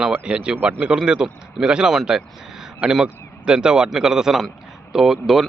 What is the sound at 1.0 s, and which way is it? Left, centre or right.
Speech, centre.